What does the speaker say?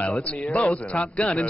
Pilots, both Top Gun.